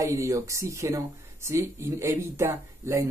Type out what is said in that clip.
Aire y oxígeno, ¿sí? Y evita la